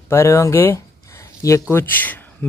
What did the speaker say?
पढ़े होंगे। ये कुछ।